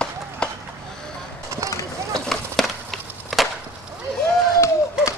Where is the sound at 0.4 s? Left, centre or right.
Centre.